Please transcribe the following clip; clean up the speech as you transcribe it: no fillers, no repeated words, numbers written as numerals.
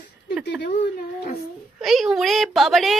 ঢুকতে দেবো না। এই ওরে বাবারে।